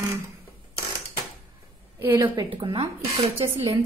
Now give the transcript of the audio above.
ఏలో పెట్టుకున్నాం. ఇక్కడ వచ్చేసి లెంత్.